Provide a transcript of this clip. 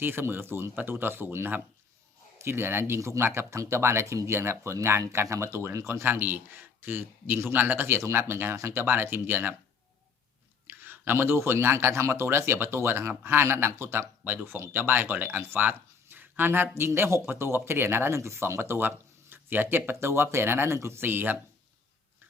ที่เสมอ0ประตูต่อ0นะครับ ที่เหลือนั้นยิงทุกนัดครับทั้งเจ้าบ้านและทีมเยือนครับผลงานการทำประตูนั้นค่อนข้างดี คือยิงทุกนัดแล้วก็เสียทุกนัดเหมือนกันครับทั้งเจ้าบ้านและทีมเยือนครับ เรามาดูผลงานการทำประตูและเสียประตูนะครับ5นัดหลังสุดครับไปดูฝั่งเจ้าบ้านก่อนเลยอันฟาส5นัดยิงได้6ประตูครับเฉลี่ยนัดละ1.2ประตูครับเสีย7ประตูครับเสียนัดละ1.4ครับ